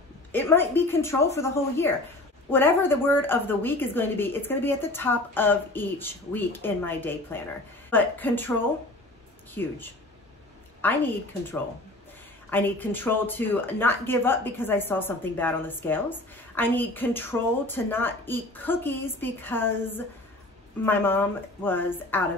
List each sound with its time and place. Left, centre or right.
0.3 s speech: centre
9.6 s speech: centre
10.8 s speech: centre
12.4 s speech: centre